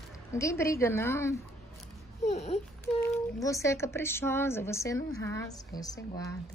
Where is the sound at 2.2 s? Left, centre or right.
Centre.